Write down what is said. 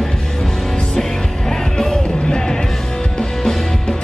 Sing hello land.